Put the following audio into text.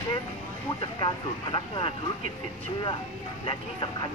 เช่น ผู้จัดการศูนย์พนักงานธุรกิจสินเชื่อ และที่สำคัญ